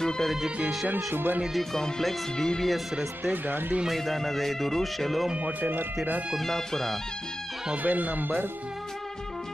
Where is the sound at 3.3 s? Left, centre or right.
Right.